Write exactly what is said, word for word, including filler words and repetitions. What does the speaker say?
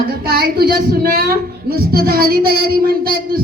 अगं काय तुझ्या सुना नुसतं झाली तयारी म्हणतायत.